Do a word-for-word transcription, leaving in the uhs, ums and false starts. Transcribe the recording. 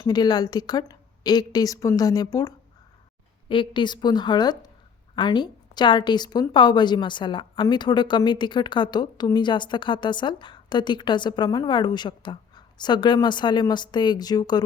काश्मीरी लाल तिखट, एक टीस्पून धनेपूड, एक टीस्पून हळद आणि चार टीस्पून पावभाजी मसाला. आम्ही थोडे कमी तिखट खातो, तुम्ही जास्त खात असाल तर तिखटाचं प्रमाण वाढवू शकता. सगळे मसाले मस्त एकजीव करून.